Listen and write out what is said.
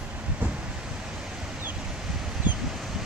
(no speech)